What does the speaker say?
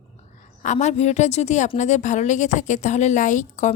আমার ভিডিওটা যদি আপনাদের ভালো লেগে থাকে তাহলে লাইক, কমেন্ট।